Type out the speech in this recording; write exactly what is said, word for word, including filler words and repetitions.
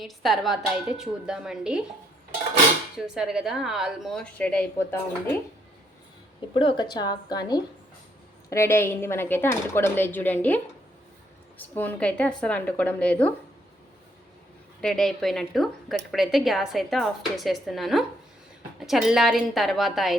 Minutes తర్వాత అయితే చూద్దామండి. చూసారు కదా, ఆల్మోస్ట్ రెడీ అయిపోతూ ఉంది. ఇప్పుడు ఒక చాక్ కానీ రెడీ అయ్యింది మనకైతే. అంటుకోవడం లేదు చూడండి, స్పూన్కి అయితే అస్సలు అంటుకోవడం లేదు. రెడీ అయిపోయినట్టు. ఇంకా ఇప్పుడైతే గ్యాస్ అయితే ఆఫ్ చేసేస్తున్నాను. చల్లారిన తర్వాత.